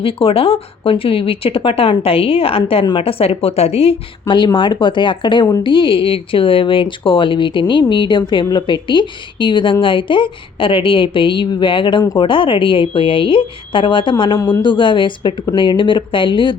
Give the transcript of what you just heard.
ఇవి కూడా కొంచెం ఇవి చిటపట అంటాయి, అంతే అనమాట, సరిపోతుంది. మళ్ళీ మాడిపోతాయి. అక్కడే ఉండి వేయించుకోవాలి వీటిని. మీడియం ఫ్లేమ్లో పెట్టి ఈ విధంగా అయితే రెడీ అయిపోయాయి. ఇవి వేగడం కూడా రెడీ అయిపోయాయి. తర్వాత మనం ముందుగా వేసి పెట్టుకున్న ఎండుమిరపకాయలు.